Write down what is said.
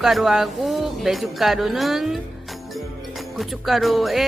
고춧가루하고 메주가루는 고춧가루에